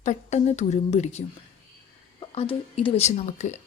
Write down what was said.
പെട്ടെന്ന് തുരുമ്പിടിക്കും. അത് ഇത് വെച്ച് നമുക്ക്.